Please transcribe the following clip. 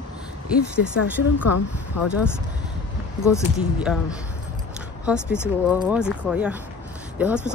If they say I shouldn't come, I'll just go to the hospital, or what's it called? Yeah, the hospital.